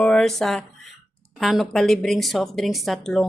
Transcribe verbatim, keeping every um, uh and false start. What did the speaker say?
Sa ano pa, libreng soft drinks, tatlong.